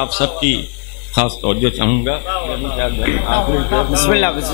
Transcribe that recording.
आप सबकी खास तवज्जो चाहूँगा। बिस्मिल्लाह।